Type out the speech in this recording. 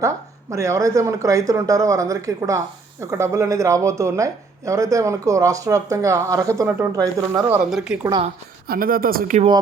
మరి ఎవరైతే మనకు రైతులు ఉంటారో వారందరికీ కూడా ఈ యొక్క డబ్బులు అనేది రాబోతూ ఉన్నాయి. ఎవరైతే మనకు రాష్ట్ర వ్యాప్తంగా అర్హత ఉన్నటువంటి రైతులు ఉన్నారో వారందరికీ కూడా అన్నదాత సుఖీభవ.